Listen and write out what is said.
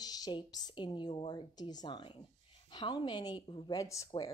Shapes in your design? How many red squares?